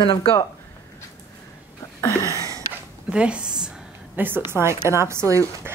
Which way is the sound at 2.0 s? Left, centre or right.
Left.